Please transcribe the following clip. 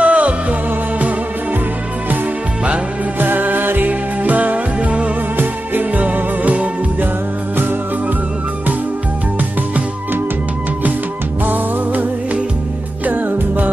Mantad id mado ino budau. Oi,